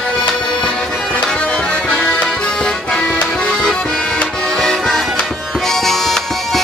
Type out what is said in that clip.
(no speech)